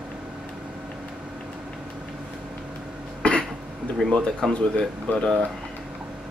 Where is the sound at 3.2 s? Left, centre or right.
Left.